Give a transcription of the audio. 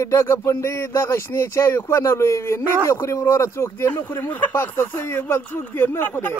ډګه پنډۍ دغه شنې چاوې کونه لویوي، نه دې خوري وروره، څوک دې نه خوري، موږ خو پاخته سوي، بل څوک دې نه خوري.